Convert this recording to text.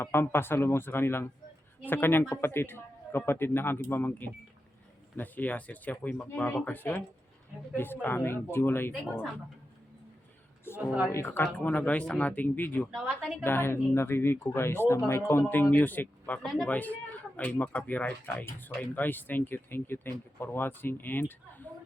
Pampasalubong sa kanyang kapatid, kapatid ng aking pamangkin na si Yasir. Siya po ay magbabakasyon this coming July 4. So, ika-cut ko muna, guys, ang ating video dahil narinig ko, guys, na may konting music, baka po, guys, ay maka-copyright tayo. So ayun guys, thank you, thank you, thank you for watching and